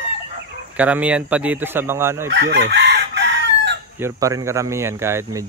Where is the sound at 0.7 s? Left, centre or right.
Centre.